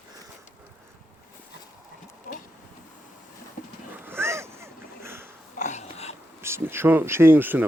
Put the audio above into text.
Bismillah. Şu şeyin üstüne.